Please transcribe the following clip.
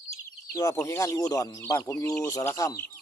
คือว่าผมเฮ็ดงานอยู่อุดรบ้านผมอยู่สารคาม